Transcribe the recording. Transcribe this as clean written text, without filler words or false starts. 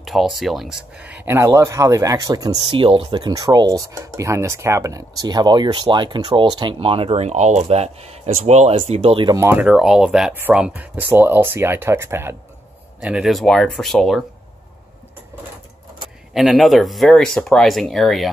Tall ceilings. And I love how they've actually concealed the controls behind this cabinet. So you have all your slide controls, tank monitoring, all of that, as well as the ability to monitor all of that from this little LCI touchpad. And it is wired for solar. And another very surprising area.